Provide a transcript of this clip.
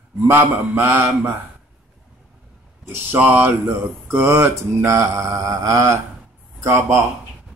Mama, mama, you sure look good tonight. Come on.